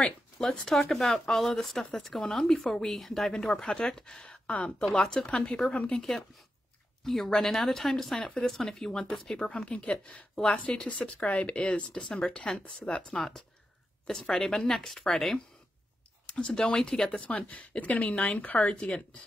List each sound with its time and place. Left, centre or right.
0.0 s speech: centre
4.5 s speech: left
5.9 s speech: centre